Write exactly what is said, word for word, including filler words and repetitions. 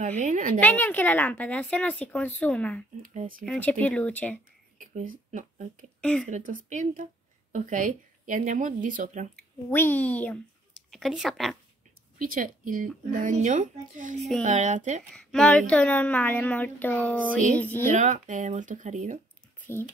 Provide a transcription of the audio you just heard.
Va bene, andiamo. Spegni anche la lampada, se no si consuma. Eh, sì, non c'è più luce. No, ok. Se l'ho già spenta. Ok, e andiamo di sopra. Ui. Ecco di sopra. Qui c'è il bagno. Sì. Guardate. Molto normale, molto sì, easy. Però è molto carino. Sì.